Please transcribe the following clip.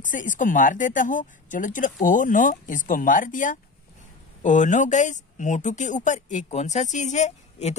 से इसको मार देता हूँ। चलो चलो, ओ नो, इसको मार दिया। ओ नो गाइस, मोटू के ऊपर एक कौन सा चीज है? ये तो।